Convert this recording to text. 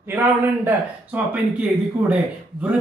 Clear ആവുന്നുണ്ട്? So അപ്പൊ എനിക്ക് എഴുതിക്കൂടെ?